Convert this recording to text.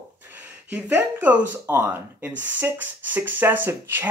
He then goes on in 6 successive